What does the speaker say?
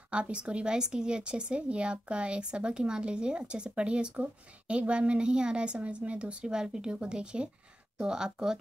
आप इसको रिवाइज़ कीजिए अच्छे से, ये आपका एक सबक ही मान लीजिए, अच्छे से पढ़िए इसको। एक बार में नहीं आ रहा है समझ में, दूसरी बार वीडियो को देखिए तो आपको।